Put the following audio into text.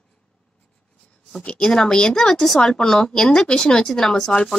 Okay, இது நம்ம எதை வச்சு சால்வ் பண்ணோம், எந்த கொஷின் வச்சு இதை நம்ம சால்வ் பண்ணோம்?